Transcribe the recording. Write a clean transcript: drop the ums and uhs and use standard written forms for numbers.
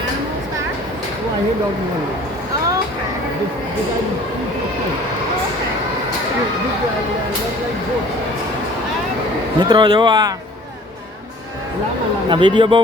Animals back? Oh, I hate dog only. Oh, okay. This I Okay. This I love like goat. મિત્રો, જો આ Llama, llama. Video બહુ.